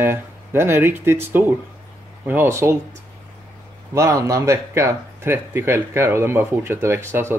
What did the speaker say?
Den är riktigt stor. Och jag har sålt varannan vecka 30 stjälkar och den bara fortsätter växa. Så.